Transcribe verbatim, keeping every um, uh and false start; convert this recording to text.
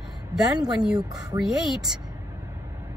Then when you create